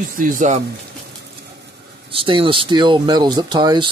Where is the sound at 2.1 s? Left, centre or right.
Right.